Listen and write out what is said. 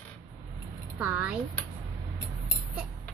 5, 6.